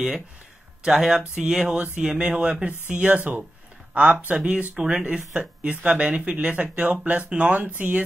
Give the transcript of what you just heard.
चाहे आप सीए हो, सीएमए हो या फिर सीएस हो, आप सभी स्टूडेंट इसका बेनिफिट ले सकते हो। Plus non CA.